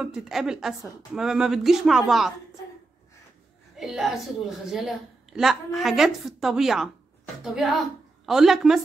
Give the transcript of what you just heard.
بتتقابل أسد، ما بتجيش مع بعض. الأسد والغزالة. لا، حاجات في الطبيعة. الطبيعة. أقول لك مثلا.